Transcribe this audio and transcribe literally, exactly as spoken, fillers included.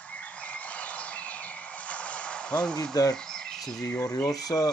Hangi dert sizi yoruyorsa.